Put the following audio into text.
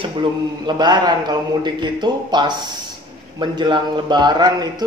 Sebelum Lebaran, kalau mudik itu pas menjelang Lebaran itu.